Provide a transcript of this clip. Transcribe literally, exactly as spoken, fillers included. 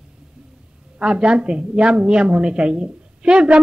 आप जानते हैं यम नियम होने चाहिए। सिर्फ।